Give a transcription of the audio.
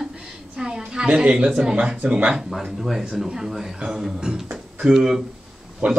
ใช่ค่ะทาย เล่นเองแล้วสนุกไหมสนุกไหม มันด้วยสนุกด้วยครับ เออคือผล